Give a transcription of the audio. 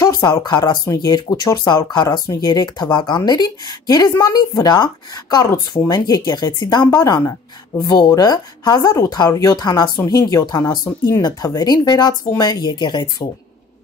442-443 թվականներին գերեզմանի վրա կառուցվում են եկեղեցի դամբարանը, որը 1875-79 թվերին վերածվում է եկեղեցու։